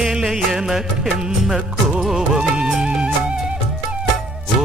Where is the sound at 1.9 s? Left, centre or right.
Centre.